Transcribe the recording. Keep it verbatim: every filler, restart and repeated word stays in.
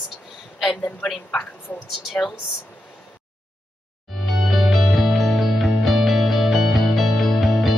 Um, than running back and forth to tills.